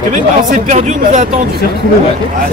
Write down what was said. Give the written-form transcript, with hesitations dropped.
Que même quand on s'est perdu, on nous a attendu.